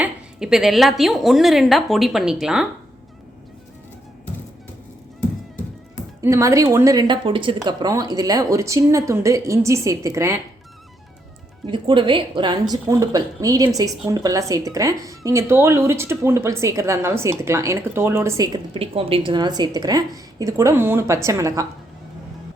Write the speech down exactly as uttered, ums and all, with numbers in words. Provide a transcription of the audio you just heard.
இப்போ இது எல்லாத்தையும் ஒன்று ரெண்டாக பொடி பண்ணிக்கலாம். இந்த மாதிரி ஒன்று ரெண்டாக பொடிச்சதுக்கப்புறம் இதில் ஒரு சின்ன துண்டு இஞ்சி சேர்த்துக்கிறேன். இது கூடவே ஒரு அஞ்சு பூண்டு பல், மீடியம் சைஸ் பூண்டு பல்லாக சேர்த்துக்கிறேன். நீங்கள் தோல் உரிச்சிட்டு பூண்டு பல் சேர்க்குறதா இருந்தாலும் சேர்த்துக்கலாம். எனக்கு தோலோடு சேர்க்கறது பிடிக்கும் அப்படின்றதுனால சேர்த்துக்கிறேன். இது கூட மூணு பச்சை மிளகாய்.